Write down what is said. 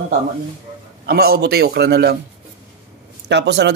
Tama na. Ama o butay okra na lang. Tapos ano.